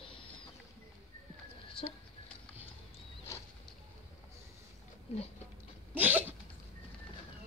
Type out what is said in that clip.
ले।